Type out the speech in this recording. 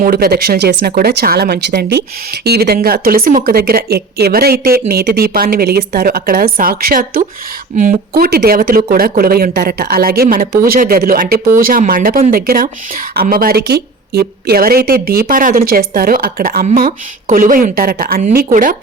3 ప్రదక్షిణలు చేసినా కూడా చాలా మంచిదండి. ఈ విధంగా తులసి మొక్క దగ్గర ఎవరైతే నేతి దీపాన్ని వెలిగిస్తారో అక్కడ సాక్షాత్తు ముక్కోటి దేవతలు కూడా కొలువై ఉంటారట. అలాగే మన పూజా గదులు అంటే పూజా మండపం దగ్గర అమ్మవారికి ఎవరైతే దీపారాధన చేస్తారో అక్కడ అమ్మ కొలువై ఉంటారట. అన్నీ కూడా.